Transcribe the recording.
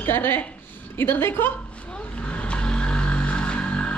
कर रहे हैं, इधर देखो।